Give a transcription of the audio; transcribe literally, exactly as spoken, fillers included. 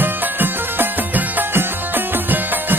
(no speech)